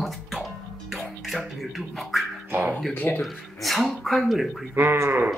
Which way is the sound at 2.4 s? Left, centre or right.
Right.